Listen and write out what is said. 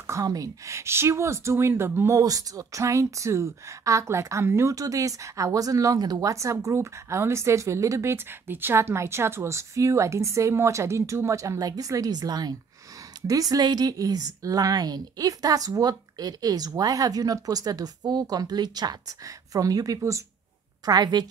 Coming. She was doing the most, trying to act like I'm new to this. I wasn't long in the WhatsApp group. I only stayed for a little bit. My chat was few. I didn't say much. I didn't do much. I'm like, this lady is lying. This lady is lying. If that's what it is, why have you not posted the full complete chat from you people's private